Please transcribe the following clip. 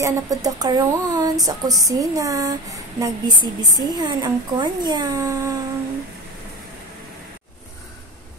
Ana pud ta karon sa kusina, nagbisi-bisihan ang konyang.